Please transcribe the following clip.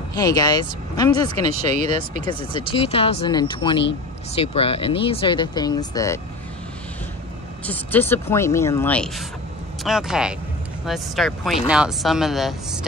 Hey guys, I'm just going to show you this because it's a 2020 Supra, and these are the things that just disappoint me in life. Okay, let's start pointing out some of the stuff.